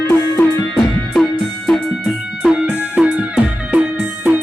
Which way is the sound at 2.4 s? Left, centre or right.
Centre.